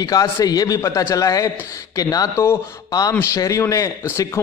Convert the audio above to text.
तहकीकात से ये भी पता चला है कि ना तो आम शहरियों ने सिखों।